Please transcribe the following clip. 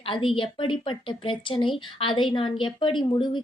அது எப்படிப்பட்ட பிரச்சனை, அதை நான் எப்படி முடிவு.